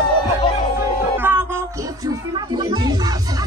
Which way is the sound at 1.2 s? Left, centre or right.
Centre.